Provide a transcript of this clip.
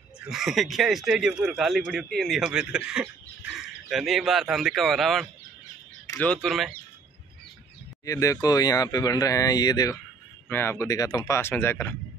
क्या स्टेडियम पूरा खाली पड़ी की नहीं अबे तो। नहीं बार था दिखा रावण जोधपुर में। ये देखो यहाँ पे बन रहे हैं, ये देखो मैं आपको दिखाता हूँ पास में जाकर।